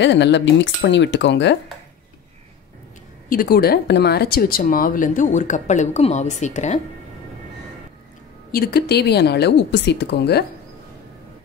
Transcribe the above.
அதை நல்லா அப்படி மிக்ஸ் பண்ணி விட்டுக்கோங்க. இது கூட இப்போ நம்ம அரைச்சி வச்ச மாவுலேருந்து ஒரு கப் அளவுக்கு மாவு சேர்க்குறேன். இதுக்கு தேவையான அளவு உப்பு சேர்த்துக்கோங்க.